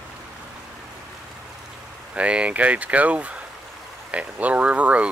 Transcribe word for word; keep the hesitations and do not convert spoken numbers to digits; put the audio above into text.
And Cades Cove and Little River Road.